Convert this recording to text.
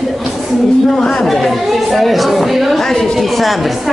Isso não abre. É isso. Achas que isso abre?